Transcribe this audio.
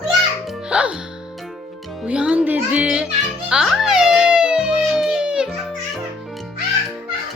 Uyan. Uyan dedi. Ay!